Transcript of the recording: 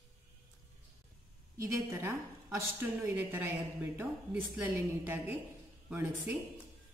ಇದೇ ಥರ ಅಷ್ಟನ್ನು ಇದೇ ಥರ ಎರೆದ್ಬಿಟ್ಟು ಬಿಸಿಲಲ್ಲಿ ನೀಟಾಗಿ ಒಣಗಿಸಿ.